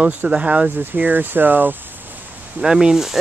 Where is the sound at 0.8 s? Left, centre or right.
Right.